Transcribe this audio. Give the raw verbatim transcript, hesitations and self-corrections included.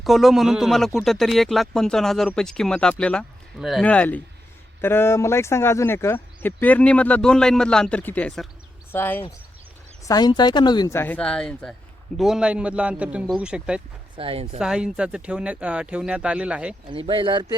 कोलो म्हणून तुम्हाला कुठेतरी एक लाख पंचावन्न हजार रुपयाची किंमत आपल्याला मिळाली. मिळाली. तर अं, मला एक सांगा अजून एक, हे पेरणीमधला दोन लाईनमधलं अंतर किती आहे सर? सहा इंच. सहा इंच आहे का नऊ इंच आहे? सहा इंच आहे. दोन लाईनमधलं अंतर तुम्ही बघू शकताय. सहा इंच. सहा इंचाचं ठेवण्यात अं, ठेवण्यात आलेलं आहे. आणि बैलावर.